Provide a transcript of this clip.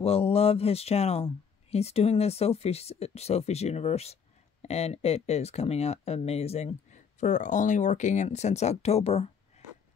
Will love his channel. He's doing the Sophie's Universe, and it is coming out amazing for only working since October.